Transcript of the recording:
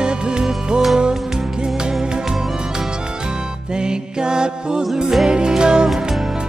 Never forget. Thank God for the radio.